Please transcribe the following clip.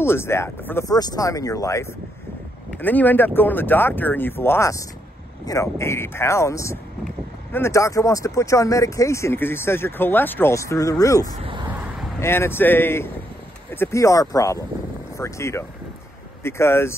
Is that for the first time in your life? And then you end up going to the doctor and you've lost, 80 pounds. And then the doctor wants to put you on medication because he says your cholesterol's through the roof. And it's a PR problem for keto because